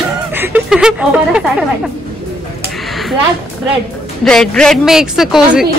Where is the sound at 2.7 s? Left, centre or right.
Centre.